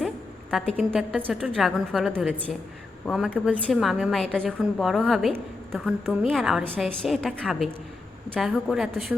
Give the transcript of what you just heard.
তাতে কিন্তু একটা ছোট ড্রাগন ফলও ধরেছে। ও আমাকে বলছে, মামিমা এটা যখন বড় হবে তখন তুমি আর অরেশা এসে এটা খাবে। যাই হোক, ওর এত সুন্দর।